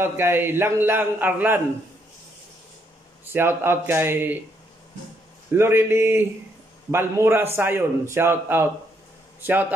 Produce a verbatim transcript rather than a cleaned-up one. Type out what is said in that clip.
Out kay Langlang Arlan. Shout out kay Lorely Balmura Sayon. Shout out. Shout